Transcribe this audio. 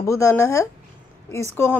साबूदाना है, इसको हम।